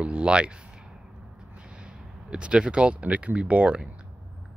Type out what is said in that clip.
Life. It's difficult and it can be boring.